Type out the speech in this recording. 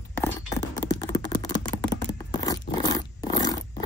(no speech)